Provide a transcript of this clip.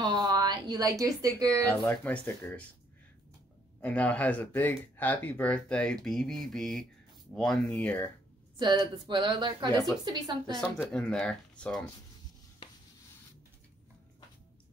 Aw, you like your stickers? I like my stickers. And now it has a big happy birthday BBB 1 year. So that the spoiler alert card. Yeah, there seems to be something. There's something in there. So.